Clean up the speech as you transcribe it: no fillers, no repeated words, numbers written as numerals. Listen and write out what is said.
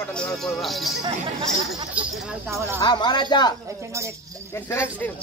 Maharaja.